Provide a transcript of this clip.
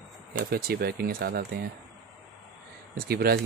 काफ़ी अच्छी पैकिंग के साथ आते हैं। इसकी प्राइस।